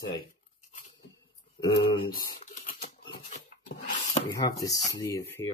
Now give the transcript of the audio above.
And we have this sleeve here.